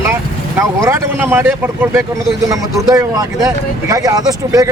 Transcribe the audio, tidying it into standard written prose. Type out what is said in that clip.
ನಾವು ಹೋರಾಟವನ್ನು ಮಾಡೇ ಪಡ್ಕೊಳ್ಬೇಕು ಅನ್ನೋದು ಇದು ನಮ್ಮ ದುರ್ದೈವವಾಗಿದೆ. ಹೀಗಾಗಿ ಆದಷ್ಟು ಬೇಗ.